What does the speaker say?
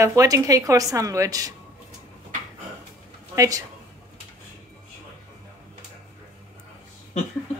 A wedding cake or a sandwich? H. She might come down and look after him in the house.